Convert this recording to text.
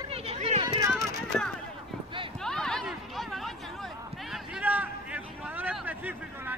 Tira el jugador específico.